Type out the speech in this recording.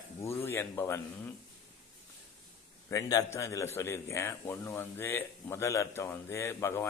குரு என்பவன் ரெண்டு அர்த்தம் இதில் சொல்லியிருக்கேன். ஒன்று வந்து முதல் அர்த்தம் வந்து பகவான்.